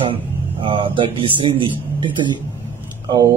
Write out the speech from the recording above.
شان دا ګلیسرین دي، ټیک دی. او.